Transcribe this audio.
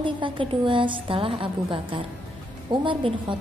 Khalifah kedua setelah Abu Bakar. Umar bin Khattab.